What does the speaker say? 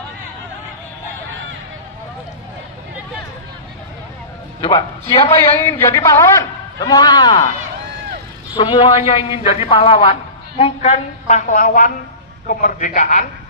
Coba, siapa yang ingin jadi pahlawan? Semua. Semuanya ingin jadi pahlawan. Bukan pahlawan kemerdekaan.